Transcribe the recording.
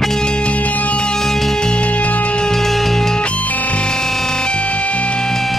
(no speech)